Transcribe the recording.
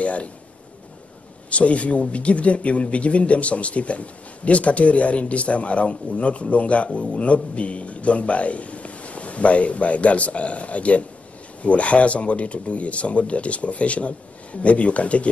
Rearing. So if you will be giving them, you will be giving them some stipend. This cattle rearing this time around will not be done by girls again. You will hire somebody to do it, somebody that is professional. Maybe you can take it.